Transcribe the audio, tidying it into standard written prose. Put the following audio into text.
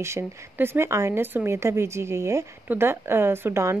तो इसमें INS Sumedha भेजी गई है to the Sudan.